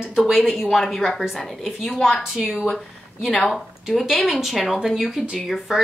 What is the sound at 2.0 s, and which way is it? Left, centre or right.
A woman's voice, centre.